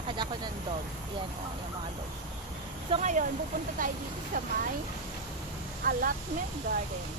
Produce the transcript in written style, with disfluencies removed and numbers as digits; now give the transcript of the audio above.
Lakad ako ng dogs. Yan o, yung mga dogs. So ngayon, pupunta tayo dito sa may allotment garden.